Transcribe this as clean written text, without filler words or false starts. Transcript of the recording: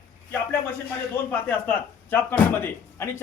की आपल्या मशीनमध्ये दोन पाते असतात चाप कटरमध्ये आणि.